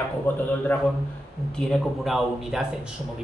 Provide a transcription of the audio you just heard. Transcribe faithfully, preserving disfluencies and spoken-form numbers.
Como todo el dragón tiene como una unidad en su movimiento.